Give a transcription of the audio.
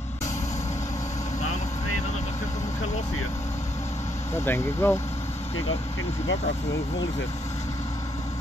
Een maand of twee, dan het moet gaan lossen hier. Dat denk ik wel. Kijk eens die bak achter hoe vol die zit.